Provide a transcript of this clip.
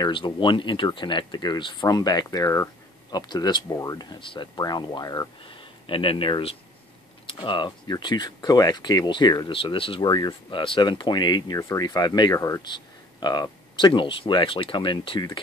There's the one interconnect that goes from back there up to this board. That's that brown wire. And then there's your two coax cables here. So this is where your 7.8 and your 35 megahertz signals would actually come into the